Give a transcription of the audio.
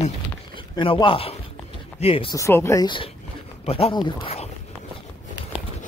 In a while. Yeah, it's a slow pace, but I don't give a fuck.